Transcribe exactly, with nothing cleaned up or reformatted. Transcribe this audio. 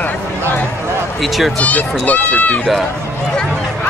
Each year it's a different look for Duda.